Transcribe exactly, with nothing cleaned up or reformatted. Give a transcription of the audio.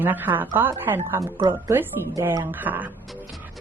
นะคะ ก็แทนความโกรธด้วยสีแดงค่ะ